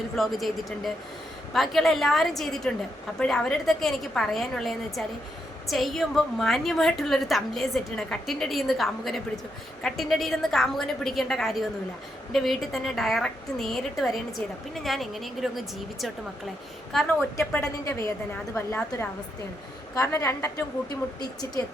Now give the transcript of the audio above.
Vlog ചെയ്തിട്ടുണ്ട്, ബാക്കിയുള്ള എല്ലാവരും ചെയ്തിട്ടുണ്ട്. അപ്പോൾ അവരുടെ അടുത്തൊക്കെ എനിക്ക് പറയാനുള്ളതെന്ന് വെച്ചാൽ, ചെയ്യുമ്പോൾ മാന്യമായിട്ടുള്ളൊരു തമ്മിലേ സെറ്റാണ്. കട്ടിന്റെ അടിയിൽ നിന്ന് കാമുകനെ പിടിച്ചു, കട്ടിന്റെ അടിയിൽ നിന്ന് കാമുകനെ പിടിക്കേണ്ട കാര്യമൊന്നുമില്ല. എന്റെ വീട്ടിൽ തന്നെ ഡയറക്റ്റ് നേരിട്ട് വരെയാണ് ചെയ്തത്. പിന്നെ ഞാൻ എങ്ങനെയെങ്കിലും അങ്ങ് ജീവിച്ചോട്ട് മക്കളെ. കാരണം ഒറ്റപ്പെടലിന്റെ വേദന അത് വല്ലാത്തൊരവസ്ഥയാണ്. കാരണം രണ്ടറ്റം കൂട്ടിമുട്ടിച്ചിട്ട്.